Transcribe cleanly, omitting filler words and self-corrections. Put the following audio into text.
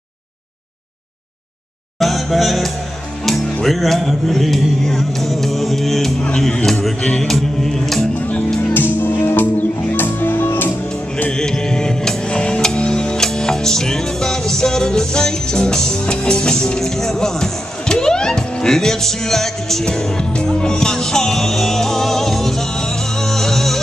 Right back where I really loving you again. Sing about a Saturday night. Heaven, lips like a cherry, my heart.